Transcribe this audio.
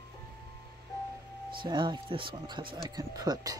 So I like this one because I can put